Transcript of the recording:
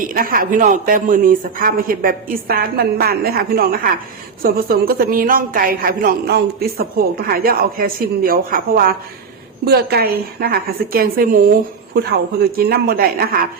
นะคะพี่น้องแต่มื้อนี้สภาพมาเฮ็ดแบบอีสานบ้านๆเลยค่ะพี่น้องนะคะ ส่วนผสมก็จะมีน่องไก่ค่ะพี่น้องน่องติดสะโพกนะคะอย่าเอาแค่ชิ้นเดียวค่ะ เพราะว่า เบื่อไก่นะคะถ้าสิแกงใส่หมูผู้เฒ่าเพิ่นก็กินนำบ่ได้นะคะ